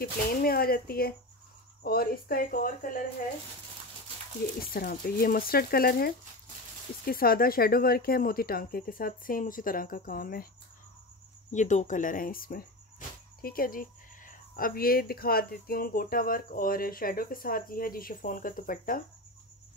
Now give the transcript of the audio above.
Plane में आ जाती है। और इसका एक और कलर है, ये इस तरह पे, ये मस्टर्ड कलर है, इसके सादा शेडो वर्क है, मोती टांके के साथ, सेम उसी तरह का काम है। ये दो कलर हैं इसमें, ठीक है जी। अब ये दिखा देती हूँ गोटा वर्क और शेडो के साथ। ये है जी शिफॉन का दुपट्टा।